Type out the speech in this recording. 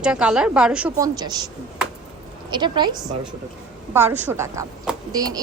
এটা কালার 1250। এটা প্রাইস 1200 টাকা। 1200 টাকা। দেন।